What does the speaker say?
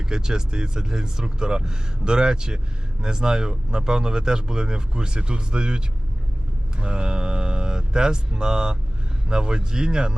Яке чистий, це для інструктора. До речі, не знаю, напевно, ви теж були не в курсі. Тут здають тест на водіння.